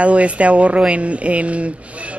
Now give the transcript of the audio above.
Este ahorro en